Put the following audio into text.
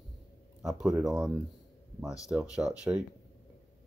I put it on my StealthShot sheet.